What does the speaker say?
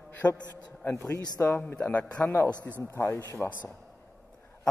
Schöpft ein Priester mit einer Kanne aus diesem Teich Wasser.